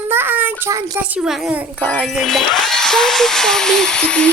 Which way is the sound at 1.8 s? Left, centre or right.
Left.